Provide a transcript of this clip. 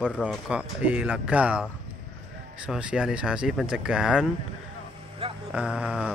Perokok ilegal. Sosialisasi pencegahan.